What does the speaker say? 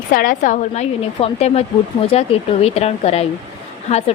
શાળા સાહોલમાં યુનિફોર્મ તેમજ બૂટ મોજા કીટનું વિતરણ કરાયું. હાંસોટ.